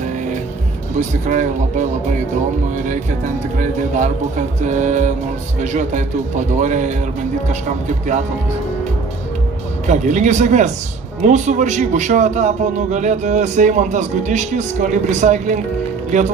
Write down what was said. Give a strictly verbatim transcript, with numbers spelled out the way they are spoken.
Tai bus tikrai labai labai įdomu ir reikia ten tikrai dėt darbų, kad e, nors važiuot tai tu padoriai ir bandyt kažkam kibt į atlapus. Kągi, linkim sėkmės. Mūsų varžybų šio etapo nugalėtojas Eimantas Gudiškis, Kolibri Cycling, Lietuva.